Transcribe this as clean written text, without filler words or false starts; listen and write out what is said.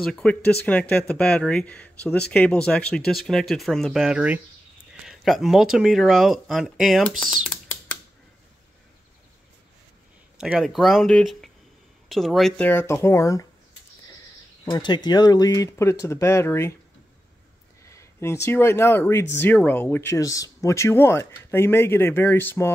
Is a quick disconnect at the battery. So this cable is actually disconnected from the battery. Got multimeter out on amps. I got it grounded to the right there at the horn. We're going to take the other lead, put it to the battery. And you can see right now it reads 0, which is what you want. Now you may get a very small